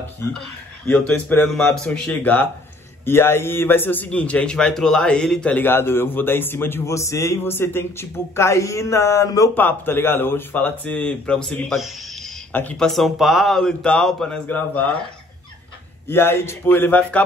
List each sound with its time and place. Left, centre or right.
0.8 s a man's voice: centre
16.1 s a man's voice: centre